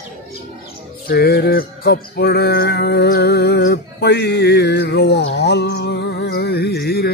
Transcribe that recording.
تیرے کپڑے پئی روال ہیرے۔